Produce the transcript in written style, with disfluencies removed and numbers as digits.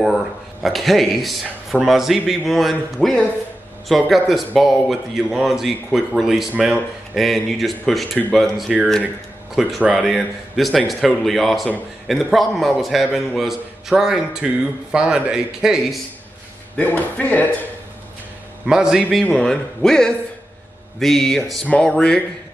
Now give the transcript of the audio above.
A case for my ZV-1 with, so I've got this ball with the Ulanzi quick release mount, and you just push two buttons here and it clicks right in. This thing's totally awesome. And the problem I was having was trying to find a case that would fit my ZV-1 with the SmallRig.